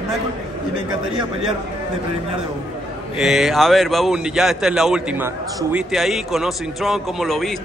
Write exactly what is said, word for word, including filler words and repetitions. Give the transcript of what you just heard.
Knuckle y me encantaría pelear de preliminar de Baboon. Eh, a ver, Baboon, ya esta es la última. Subiste ahí, conoces Cintrón, ¿cómo lo viste?